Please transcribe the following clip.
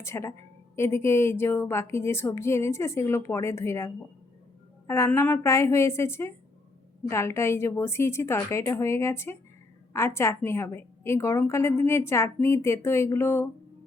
ছাড়া। এদিকে এই যে বাকি যে সবজি এনেছে সেগুলো পরে ধুয়ে রাখবো। আর রান্না আমার প্রায় হয়ে এসেছে। ডালটা এই যে বসিয়েছি, তরকারিটা হয়ে গেছে, আর চাটনি হবে। এই গরমকালের দিনে চাটনি, তেতো এগুলো।